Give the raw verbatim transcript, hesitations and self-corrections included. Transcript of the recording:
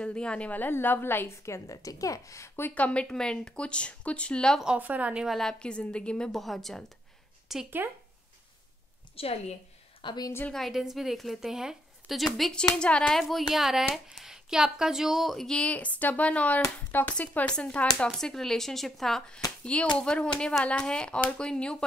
जल्दी आने वाला है लव लाइफ के अंदर, ठीक है। कोई कमिटमेंट, कुछ कुछ लव ऑफर आने वाला है आपकी ज़िंदगी में बहुत जल्द, ठीक है। चलिए अब एंजल गाइडेंस भी देख लेते हैं। तो जो बिग चेंज आ रहा है वो ये आ रहा है कि आपका जो ये स्टबन और टॉक्सिक पर्सन था, टॉक्सिक रिलेशनशिप था, ये ओवर होने वाला है और कोई न्यू।